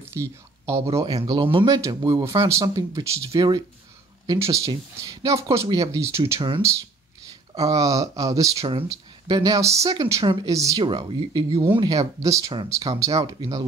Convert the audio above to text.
The orbital angular momentum. We will find something which is very interesting. Now, of course, we have these two terms, this terms, but now second term is zero. You won't have this terms comes out. In other